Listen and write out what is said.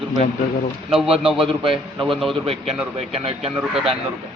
रुपये. 90 करो. 90, 90 रुपये, 90, 90 रुपये, 91 रुपये, 91, 91 रुपये, 92 रुपये.